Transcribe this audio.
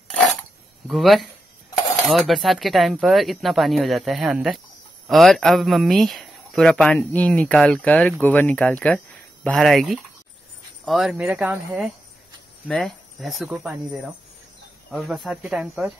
गोबर। और बरसात के टाइम पर इतना पानी हो जाता है अंदर। और अब मम्मी पूरा पानी निकाल कर, गोबर निकाल कर बाहर आएगी। और मेरा काम है, मैं भैंसों को पानी दे रहा हूँ। और बरसात के टाइम पर।